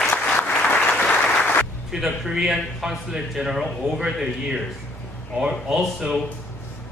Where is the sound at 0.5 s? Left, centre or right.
Left.